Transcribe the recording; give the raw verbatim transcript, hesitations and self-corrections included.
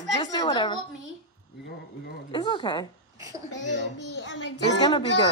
Just do whatever. Don't me. We gonna, we gonna just, It's okay. Baby, I'm a It's gonna be good.